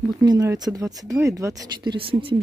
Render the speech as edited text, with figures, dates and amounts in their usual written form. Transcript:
Вот мне нравится 22 и 24 сантиметра.